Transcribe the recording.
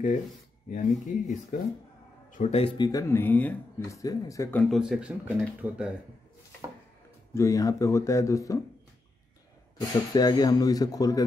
यानी कि इसका छोटा स्पीकर नहीं है जिससे इसका control section connect होता है, जो यहाँ पे होता है दोस्तों। तो सबसे आगे हम लोग इसे खोल कर।